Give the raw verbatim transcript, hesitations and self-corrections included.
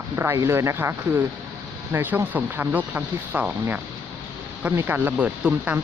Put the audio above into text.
อะไรเลยนะคะ คือ ในช่วงสงครามโลกครั้งที่สองเนี่ย ก็มีการระเบิดตุ้มตาม